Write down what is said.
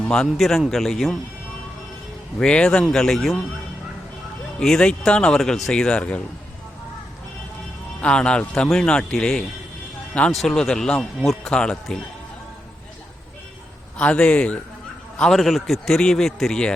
மந்திரங்களையும் வேதங்களையும் இதைத்தான் அவர்கள் செய்தார்கள். ஆனால் தமிழ்நாட்டிலே, நான் சொல்வதெல்லாம் முற்காலத்தில், அது அவர்களுக்கு தெரியவே தெரியாது.